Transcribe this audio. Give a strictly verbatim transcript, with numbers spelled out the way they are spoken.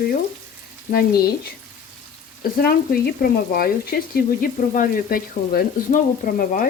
На ніч. Зранку її промиваю, в чистій воді проварюю п'ять хвилин, знову промиваю.